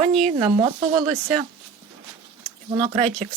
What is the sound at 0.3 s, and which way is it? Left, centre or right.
Speech, centre.